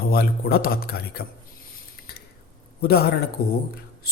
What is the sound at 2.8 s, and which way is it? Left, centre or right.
Speech, left.